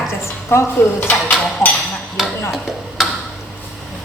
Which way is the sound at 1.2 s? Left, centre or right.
Centre.